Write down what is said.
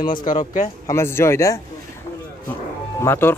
Коробка hammasi joyida. Motor.